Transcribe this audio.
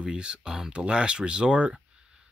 Movies. The Last Resort.